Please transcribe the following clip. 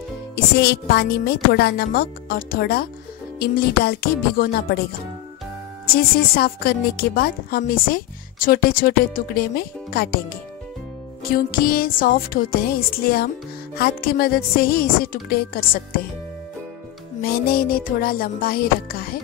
इसे एक पानी में थोड़ा नमक और थोड़ा इमली डाल के भिगोना पड़ेगा। अच्छे से साफ करने के बाद हम इसे छोटे छोटे टुकड़े में काटेंगे। क्योंकि ये सॉफ्ट होते हैं इसलिए हम हाथ की मदद से ही इसे टुकड़े कर सकते हैं। मैंने इन्हें थोड़ा लंबा ही रखा है।